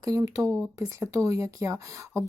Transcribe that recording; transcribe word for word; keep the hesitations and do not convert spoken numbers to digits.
Крім того, після того, як я